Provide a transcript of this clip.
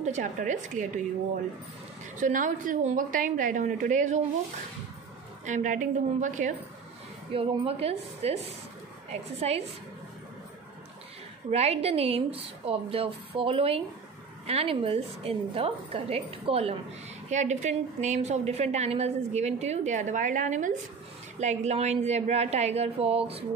The chapter is clear to you all. So now it's homework time. Write down your today's homework. I am writing the homework here. Your homework is this exercise. Write the names of the following animals in the correct column. Here different names of different animals is given to you. They are the wild animals like lion, zebra, tiger, fox,